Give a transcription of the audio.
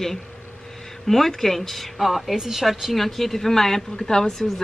Muito quente. Ó, esse shortinho aqui teve uma época que tava se usando.